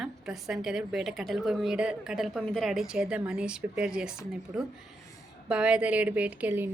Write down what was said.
ప్రస్తుతానికి అయితే బయట కట్టెల పొయ్యి మీద రెడీ చేద్దాం అనేసి ప్రిపేర్ చేస్తున్నా. ఇప్పుడు బాబాయ్ అయితే లేడు, బయటికి వెళ్ళిండు.